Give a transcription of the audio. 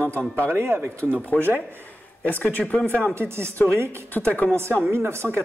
Entendre parler avec tous nos projets. Est-ce que tu peux me faire un petit historique? Tout a commencé en 1980.